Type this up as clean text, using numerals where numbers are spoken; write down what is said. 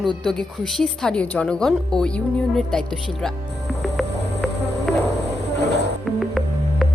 উদ্যোগে খুশি স্থানীয় জনগণ ও ইউনিয়নের দায়িত্বশীলরা।